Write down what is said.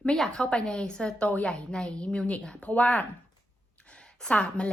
ไม่อยากเข้าไปใน store ใหญ่ในมิวนิกอะเพราะว่า สาบมัน